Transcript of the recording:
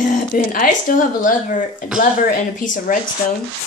Happened? I still have a lever and a piece of redstone.